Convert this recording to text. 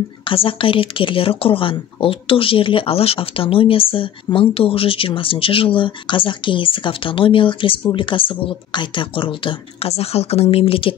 Қазақ қайраткерлері құрған ұлттық жерлі Алаш автономиясы 1920 жылы Қазақ Кеңестік Автономиялық Республикасы болып қайта құрылды. Қазақ халқының мемлекет.